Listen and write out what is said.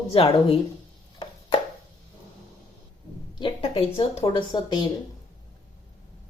जाड होईल. यात टाकायचं थोडंसं तेल.